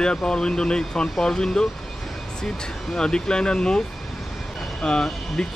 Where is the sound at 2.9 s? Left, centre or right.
Centre.